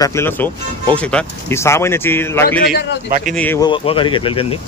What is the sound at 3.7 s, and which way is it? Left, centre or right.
Speech, centre.